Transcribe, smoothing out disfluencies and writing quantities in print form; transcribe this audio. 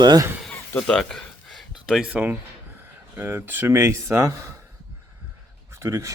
To tak, tutaj są trzy miejsca, w których